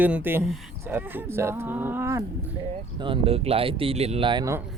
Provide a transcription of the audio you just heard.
นติสาธุสาธุ นอนเด็ก นอนเดึกหลายตีเล่นหลายเนาะ